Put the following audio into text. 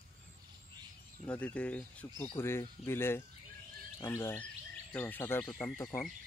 নদীতে, পুকুরে, বিলে আমরা যখন সাঁতার পেতাম তখন।